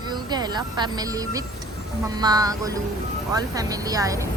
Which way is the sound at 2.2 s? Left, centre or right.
Centre.